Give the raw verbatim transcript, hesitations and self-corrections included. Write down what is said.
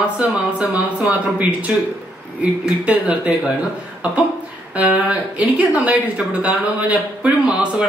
Mass mass mass മാത്രം പിടിച്ചു E- ഇട്ട് നിർത്തിയേക്കായിരുന്നു. അപ്പം ആഹ് എനിക്ക് നന്നായിട്ട് ഇഷ്ടപ്പെട്ടു. കാരണം എന്ന് പറഞ്ഞാൽ എപ്പോഴും മാസ്.